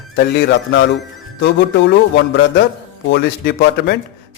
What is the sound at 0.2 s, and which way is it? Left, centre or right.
A man's voice, left.